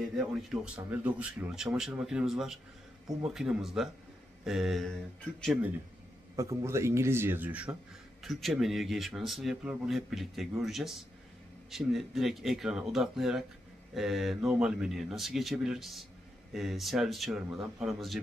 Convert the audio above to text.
1291 9 kilolu çamaşır makinemiz var. Bu makinemizde Türkçe menü. Bakın burada İngilizce yazıyor şu an. Türkçe menüye geçme nasıl yapılır, bunu hep birlikte göreceğiz. Şimdi direkt ekrana odaklayarak normal menüye nasıl geçebiliriz? Servis çağırmadan paramızı